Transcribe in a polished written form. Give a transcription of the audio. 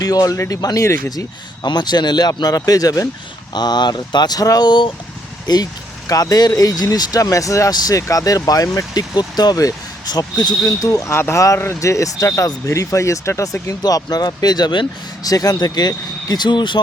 Already বানিয়ে রেখেছি আমার চ্যানেলে, আপনারা পেয়ে যাবেন। আর তাছাড়াও এই কাদের এই জিনিসটা মেসেজ আসছে, কাদের বায়োমেট্রিক করতে হবে, সব কিছু কিন্তু আধার যে স্ট্যাটাস, ভেরিফাই স্ট্যাটাসে কিন্তু আপনারা পেয়ে যাবেন। সেখান থেকে কিছু।